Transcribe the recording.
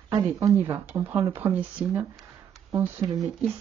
Allez, on y va. On prend le premier signe, on se le met ici.